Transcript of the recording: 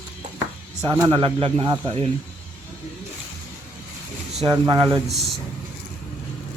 Sana nalaglag na ata yun. So yan mga lods.